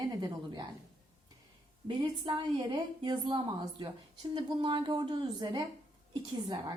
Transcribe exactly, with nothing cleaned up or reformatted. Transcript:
Neden olur yani. Belirtilen yere yazılamaz diyor. Şimdi bunlar gördüğünüz üzere ikizler.